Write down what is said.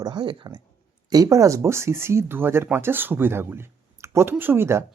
করা হয় এখানে। এইবার আসবো সিসি 2005-এর সুবিধাগুলি। প্রথম সুবিধা।